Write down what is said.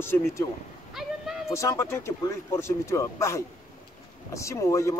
Proximité wã. Fo sã n pa tõe n kẽ police proximité wã, basɛ a sɩmo wa yembrã.